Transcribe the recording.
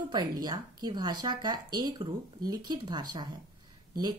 पढ़ लिया कि भाषा का एक रूप लिखित भाषा है।